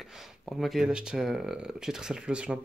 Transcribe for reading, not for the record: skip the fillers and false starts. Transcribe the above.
Donc ما كاينلاش تمشي تخسر فلوس في.